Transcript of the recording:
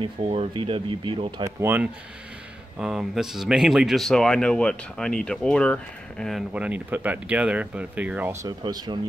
VW Beetle Type 1. This is mainly just so I know what I need to order and what I need to put back together, but I figure I also post it on